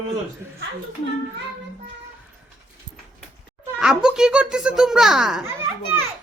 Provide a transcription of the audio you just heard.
আব্বু কি করতেছো তোমরা?